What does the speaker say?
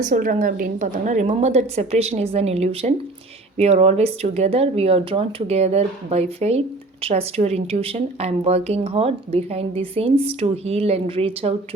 சொல்கிறாங்க அப்படின்னு பார்த்தோம்னா, remember that separation is an illusion. We are always together. We are drawn together by faith. Trust your intuition. I am working hard behind the scenes to heal and reach out to.